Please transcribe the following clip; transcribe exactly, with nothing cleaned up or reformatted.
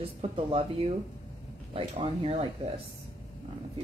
Just put the love you like on here like this. I don't know if you